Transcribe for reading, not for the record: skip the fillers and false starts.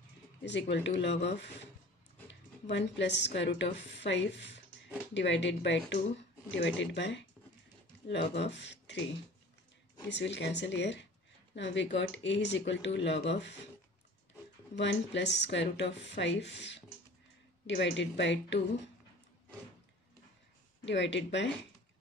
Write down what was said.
Is equal to log of 1 plus square root of 5 divided by 2 divided by log of 3. This will cancel here. Now we got a is equal to log of 1 plus square root of 5 divided by 2 divided by